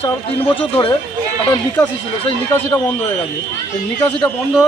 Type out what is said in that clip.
4-3 বছর ধরে একটা নিকাশি ছিল, সেই নিকাশিটা বন্ধ হয়ে গেছে। এই নিকাশিটা বন্ধ।